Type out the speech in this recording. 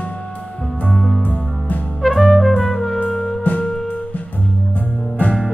(no speech)